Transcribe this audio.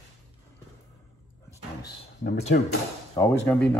That's nice. Number two. It's always going to be number